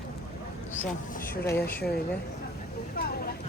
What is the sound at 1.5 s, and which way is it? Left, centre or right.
Speech, centre.